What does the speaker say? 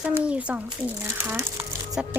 จะมีอยู่2สีนะคะ จะเป็